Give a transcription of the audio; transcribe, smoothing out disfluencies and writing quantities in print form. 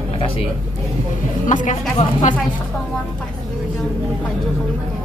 Terima kasih. Mas, Terkait pertemuan Pak SBY dan Pak Jokowi.